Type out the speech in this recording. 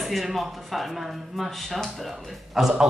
Ser i mataffär, men man köper aldrig. Alltså.